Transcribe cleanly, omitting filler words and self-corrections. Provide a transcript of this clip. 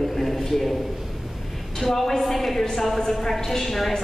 Movement of a few. To always think of yourself as a practitioner is